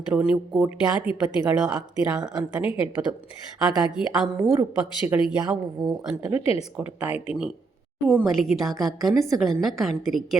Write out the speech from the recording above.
ನೀವು ಕೋಟ್ಯಾಧಿಪತಿಗಳು ಆಗ್ತೀರಾ ಅಂತಲೇ ಹೇಳ್ಬೋದು. ಹಾಗಾಗಿ ಆ ಮೂರು ಪಕ್ಷಿಗಳು ಯಾವುವು ಅಂತಲೂ ತಿಳಿಸ್ಕೊಡ್ತಾ ಇದ್ದೀನಿ. ನೀವು ಮಲಗಿದಾಗ ಕನಸುಗಳನ್ನು ಕಾಣ್ತೀರಿ.